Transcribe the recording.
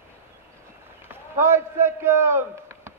5 seconds.